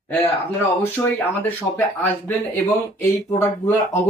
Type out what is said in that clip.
আপনারা অবশ্যই আমাদের শপে আসবেন এবং এই প্রোডাক্টগুলো।